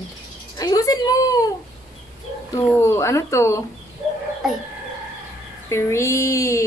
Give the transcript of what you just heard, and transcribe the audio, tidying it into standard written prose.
Ayusin mo. 2. Ano to? Ay. 3.